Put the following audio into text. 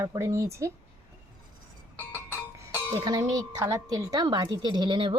করে নিয়েছি। এখানে আমি এই থালার তেলটা বাটিতে ঢেলে নেব।